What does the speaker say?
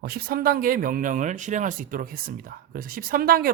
13단계의 명령을 실행할 수 있도록 했습니다. 그래서 13단계.